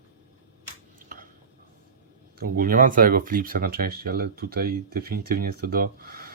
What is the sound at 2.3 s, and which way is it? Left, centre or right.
Speech, right.